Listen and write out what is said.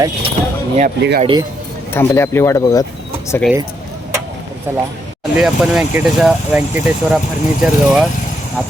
आणि आपली गाडी थांबली, आपली वाट बघत सगळे. तर चला, चाललोय आपण व्यंकटेश्वरा फर्निचर जवळ. आता.